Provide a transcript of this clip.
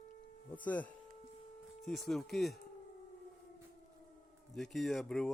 Оце ті сливки, які я обривав.